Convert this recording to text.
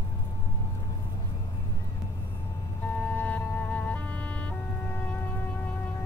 (no speech)